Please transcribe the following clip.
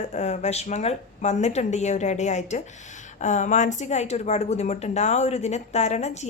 വിഷമങ്ങൾ വന്നിട്ടുണ്ട് ഈ ഒരു ഇടയായിട്ട്. മാനസികമായിട്ട് ഒരുപാട് ബുദ്ധിമുട്ടുണ്ട്. ആ ഒരു ഇതിനെ തരണം.